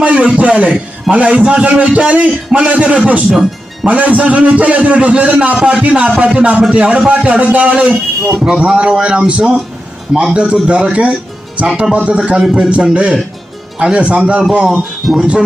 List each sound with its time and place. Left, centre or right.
0.0 s a man's voice: centre
7.2 s a man's voice: right